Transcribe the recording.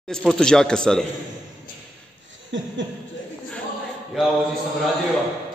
10% đaka sada. Ja ovo nisam radio.